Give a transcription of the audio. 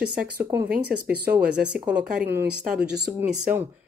Sexo convence as pessoas a se colocarem num estado de submissão.